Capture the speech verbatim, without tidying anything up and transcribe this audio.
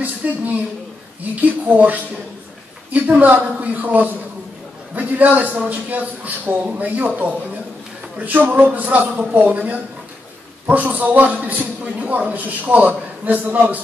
десяти днів, які кошти і динаміку їх розвитку виділялись на Новочеркаську школу, на її отоплення. Причому роблю зразу доповнення. Прошу зауважити всі відповідні органи, що школа не здана в